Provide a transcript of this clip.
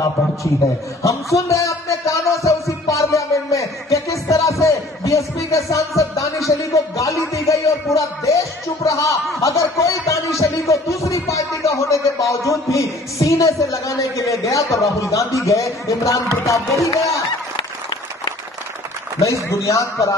पहुंची है। हम सुन रहे हैं अपने कानों से उसी पार्लियामेंट में कि किस तरह से बीएसपी के सांसद दानिश अली को गाली दी गई और पूरा देश चुप रहा। अगर कोई दानिश अली को दूसरी पार्टी का होने के बावजूद भी सीने से लगाने के लिए गया तो राहुल गांधी गए, इमरान प्रतापगढ़ी गया। मैं इस बुनियाद पर।